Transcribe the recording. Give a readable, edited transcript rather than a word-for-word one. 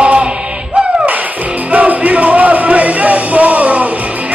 Those people are brain dead morons.